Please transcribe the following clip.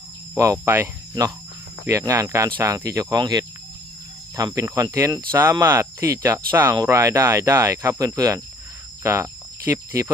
เว้าไปเนาะ เวียกงานการสร้างที่เจ้าของเฮ็ด ทำเป็นคอนเทนต์ สามารถที่จะสร้างรายได้ได้ครับเพื่อนๆ กะคลิปที่เพิ่น